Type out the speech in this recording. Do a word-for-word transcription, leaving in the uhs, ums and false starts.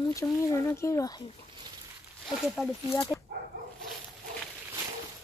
Mucho miedo, no quiero hacerlo. Porque parecía que...